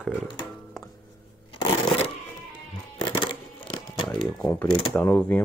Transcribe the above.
Cara. Aí eu comprei aqui, tá novinho.